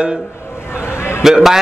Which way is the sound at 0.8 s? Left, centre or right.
Left.